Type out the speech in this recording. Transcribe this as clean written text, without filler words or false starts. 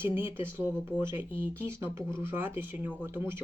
Цінити Слово Боже і дійсно погружатись у нього, тому що.